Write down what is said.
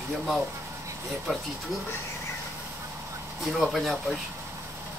Ia mal, é partir tudo e não apanhar peixe.